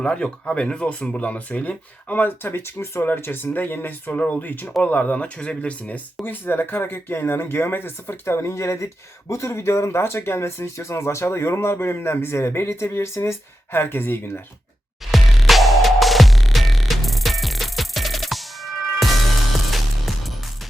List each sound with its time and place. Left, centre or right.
0.0 s speech: centre
6.2 s speech: left
15.1 s music: centre